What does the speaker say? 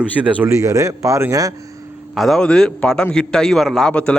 விஷயத்தை சொல்லியிருக்காரு பாருங்கள். அதாவது படம் ஹிட் ஆகி வர லாபத்தில்.